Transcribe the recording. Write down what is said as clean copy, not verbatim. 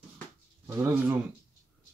그래도 좀.